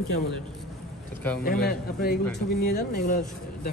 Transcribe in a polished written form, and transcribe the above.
কি আমলের? এখানে আপনারা এগুলো ছবি নিয়ে যান, এগুলো।